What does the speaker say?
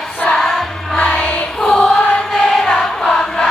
ฉันไม่ควรได้รับความรัก